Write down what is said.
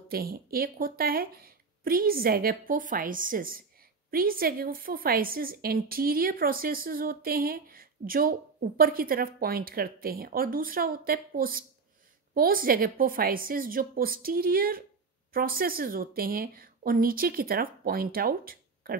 हैं। एक होता है प्रीज़ैगोपोफाइसिस। प्रीज़ैगोपोफाइसिस एंटीरियर प्रोसेसेस होते हैं जो ऊपर की तरफ पॉइंट करते हैं, और दूसरा होता है पोस्ट ज़ैगोपोफाइसिस जो पोस्टीरियर प्रोसेसेस होते हैं और नीचे की तरफ पॉइंट आउट करते।